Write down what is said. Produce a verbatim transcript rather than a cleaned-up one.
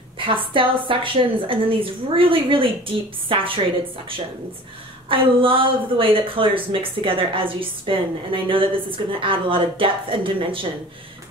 Pastel sections and then these really, really deep saturated sections. I love the way that colors mix together as you spin, and I know that this is gonna add a lot of depth and dimension.